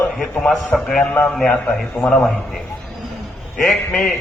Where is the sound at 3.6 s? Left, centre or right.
Centre.